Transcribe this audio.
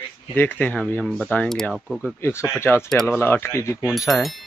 देखते हैं, अभी हम बताएंगे आपको कि 150 रियाल वाला 8 kg कौन सा है।